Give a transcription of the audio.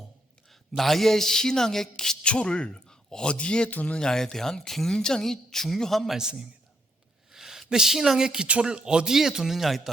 나의 신앙의 기초를 어디에 두느냐에 대한 굉장히 중요한 말씀입니다. 근데 신앙의 기초를 어디에 두느냐에 따라